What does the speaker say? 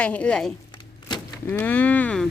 ให้เอื้อย